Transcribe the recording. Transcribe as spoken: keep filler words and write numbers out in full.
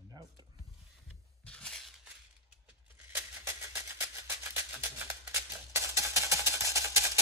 And out.